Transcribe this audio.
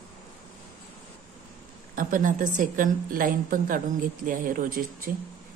आपण आता second line पण काढून घेतली आहे रोजेसची.